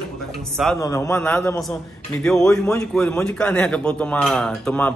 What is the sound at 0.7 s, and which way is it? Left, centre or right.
A man's voice, centre.